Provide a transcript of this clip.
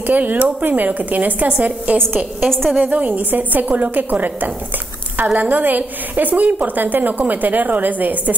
Que lo primero que tienes que hacer es que este dedo índice se coloque correctamente. Hablando de él, es muy importante no cometer errores de este.